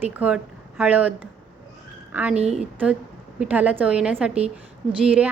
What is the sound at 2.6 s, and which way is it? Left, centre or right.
A woman's voice, centre.